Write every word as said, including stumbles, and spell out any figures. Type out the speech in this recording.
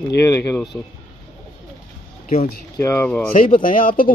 ये देखें दोस्तों। क्यों जी? क्या बात! सही बताएं आप तो।